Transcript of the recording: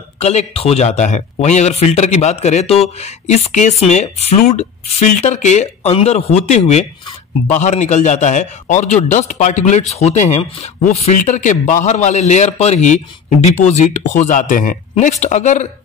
Collect हो जाता है। वहीं अगर फिल्टर की बात करें तो इस केस में फ्लूइड फिल्टर के अंदर होते हुए बाहर निकल जाता है और जो डस्ट पार्टिकुलेट्स होते हैं वो फिल्टर के बाहर वाले लेयर पर ही डिपॉजिट हो जाते हैं। नेक्स्ट, अगर